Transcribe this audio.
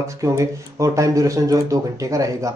Marks के होंगे और टाइम ड्यूरेशन जो है 2 घंटे का रहेगा।